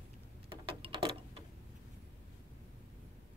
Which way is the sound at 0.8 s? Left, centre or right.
Right.